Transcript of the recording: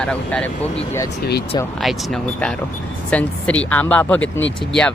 મારા ઉતારે ભોગી ગયા છે. જો આજનો ઉતારો સંત શ્રી આંબા ભગતની જગ્યા.